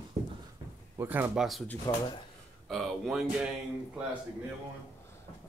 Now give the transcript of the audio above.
What kind of box would you call that? One gang plastic nail on.